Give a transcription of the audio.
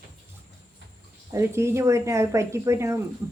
അത് ചീഞ്ഞ് പോയിട്ട്, അത് പറ്റിപ്പോയിട്ട്.